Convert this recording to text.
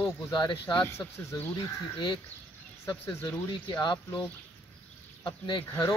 गुजारिशात सबसे ज़रूरी थी। एक सबसे ज़रूरी कि आप लोग अपने घरों।